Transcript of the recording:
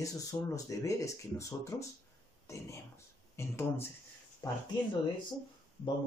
Esos son los deberes que nosotros tenemos. Entonces, partiendo de eso, vamos.